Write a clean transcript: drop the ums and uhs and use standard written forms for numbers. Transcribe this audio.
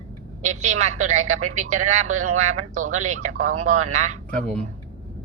เอฟซีมักตัวใดก็ไปพิจารณาเบิ่งว่ามันตรงกับเลขเจ้าของบ่นะ ครับผม